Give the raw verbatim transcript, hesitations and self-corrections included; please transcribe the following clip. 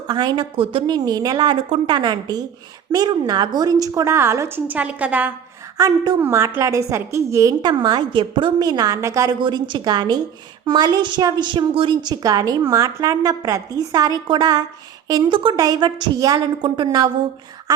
ఆయన కూతుర్ని నేనెలా అనుకుంటానంటీ, మీరు నా గురించి కూడా ఆలోచించాలి కదా అంటూ మాట్లాడేసరికి, ఏంటమ్మా ఎప్పుడూ మీ నాన్నగారి గురించి కానీ మలేషియా విషయం గురించి కానీ మాట్లాడిన ప్రతిసారి కూడా ఎందుకు డైవర్ట్ చెయ్యాలనుకుంటున్నావు?